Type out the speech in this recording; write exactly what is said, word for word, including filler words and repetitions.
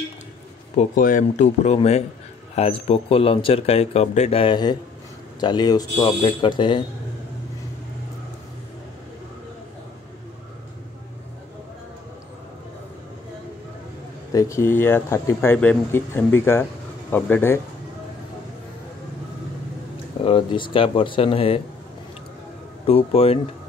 Poco M to pro में आज Poco launcher का एक अपडेट आया है, चलिए उसको अपडेट करते हैं। देखिए, यह thirty five M की एम बी का अपडेट है और जिसका वर्जन है टू पॉइंट।